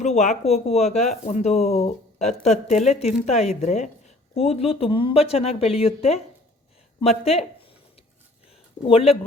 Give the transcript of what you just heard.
Walk ಹೋಗುವಾಗ ಒಂದು 10 ಎಲೆ ತಿಂತಾ ಇದ್ದರೆ ಕೂದಲು ತುಂಬ ಚೆನ್ನಾಗಿ ಬೆಳೆಯುತ್ತೆ ಮತ್ತು ಒಳ್ಳೆ.